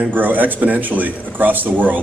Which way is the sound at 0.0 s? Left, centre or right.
Right.